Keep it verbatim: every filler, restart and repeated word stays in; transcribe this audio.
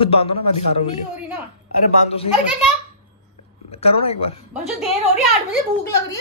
खुद बांधो ना, मैं दिखा रहा हूँ वीडियो। नहीं हो रही ना। अरे बांधो सही। अरे करना करो ना एक बार। मुझे देर हो रही है, आठ बजे भूख लग रही है।